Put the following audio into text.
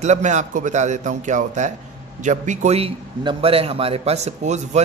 मतलब मैं आपको बता देता हूँ क्या होता है। जब भी कोई नंबर है हमारे पास, सपोज